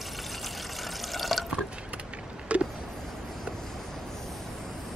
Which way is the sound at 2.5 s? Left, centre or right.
Right.